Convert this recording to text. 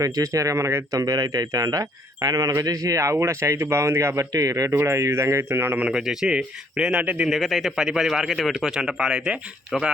చూసినారుగా మనకైతే 90,000 అయితే అవుతుందంట. అండ్ మనకు వచ్చేసి ఆవు కూడా సైజు బాగుంది కాబట్టి రేటు కూడా ఈ విధంగా అవుతుందంట మనకు వచ్చేసి. ఇప్పుడు ఏంటంటే దీని దగ్గర అయితే 10 10 వరకు అయితే పెట్టుకోవచ్చు అంట పాలైతే. ఒక.